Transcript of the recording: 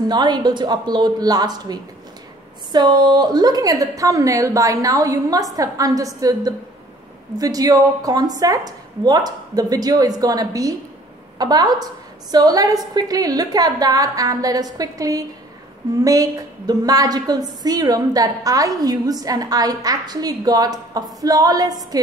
Not able to upload last week. So looking at the thumbnail by now, you must have understood the video concept, what the video is gonna be about. So let us quickly look at that and let us quickly make the magical serum that I used, and I actually got a flawless skin.